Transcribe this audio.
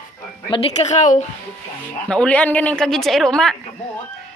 Madika ka oh. Naulian ganing kagid sa iro ma.